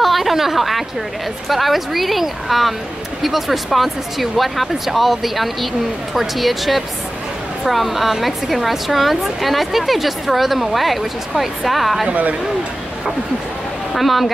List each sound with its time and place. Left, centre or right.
0.0 s a sound: centre
1.5 s a woman's voice: centre
12.1 s speech: right
13.9 s a woman's voice: centre